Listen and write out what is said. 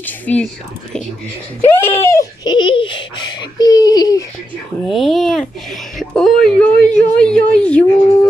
Фиг. Нет. Ой-ой-ой-ой-ой.